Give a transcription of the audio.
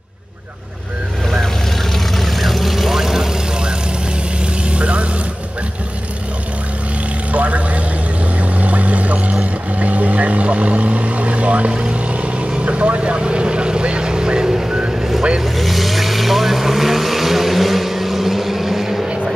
Reduction burns allow us to reduce the amount of lighter, drier fuel, but only when the conditions are right. By reducing this fuel, we can help protect people and property from bushfire risk. To find out more about where we plan to burn and when, visit fire.tas.gov.au.